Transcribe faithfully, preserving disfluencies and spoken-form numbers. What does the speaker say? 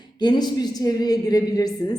Geniş bir çevreye girebilirsiniz.